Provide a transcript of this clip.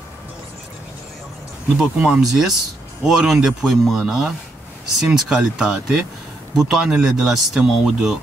După cum am zis, oriunde pui mâna, simți calitate. Butoanele de la sistemul audio.